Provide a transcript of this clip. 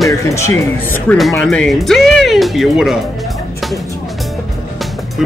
American cheese screaming my name. Damn! Yeah, what up? We